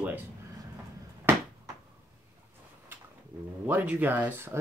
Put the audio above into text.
Anyways, what did you guys...